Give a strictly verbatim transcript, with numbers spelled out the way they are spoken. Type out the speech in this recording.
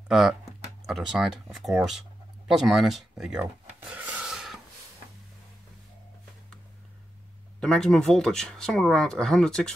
Uh, other side, of course, plus and minus, there you go. The maximum voltage, somewhere around a hundred six.